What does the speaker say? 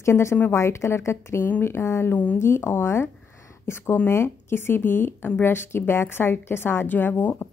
इसके अंदर से मैं वाइट कलर का क्रीम लूँगी और इसको मैं किसी भी ब्रश की बैक साइड के साथ जो है वो।